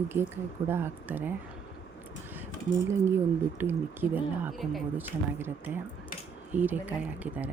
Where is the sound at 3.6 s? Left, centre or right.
Centre.